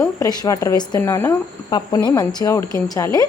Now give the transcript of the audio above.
Fresh water వేస్తున్నాను. పప్పుని మంచిగా ఉడికించాలి.